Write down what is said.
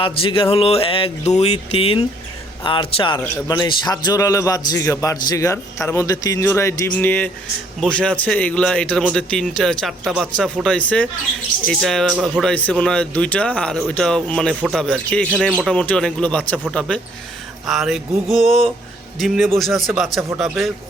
Budgerigar হলো 1 2 3 আর 4, মানে 7 জোড়া হলো বাজরিগার। তার মধ্যে 3 জোড়ায় ডিম নিয়ে বসে আছে। এগুলা এটার মধ্যে 3টা 4টা বাচ্চা ফোটাইছে, এটা ফোটাইছে মনে হয় 2টা, আর ওইটা মানে ফোটাবে আর কি। এখানে মোটামুটি অনেকগুলো বাচ্চা ফোটাবে। আর এই গুগুও ডিম নিয়ে বসে আছে, বাচ্চা ফোটাবে।